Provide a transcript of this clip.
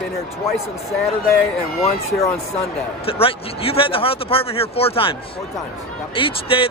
Been here twice on Saturday and once here on Sunday. Right, you've had the health department here 4 times. 4 times. Yep. Each day.